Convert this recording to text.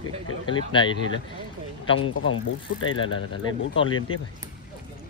Cái clip này thì trong có vòng 4 phút đây là lên 4 con liên tiếp rồi.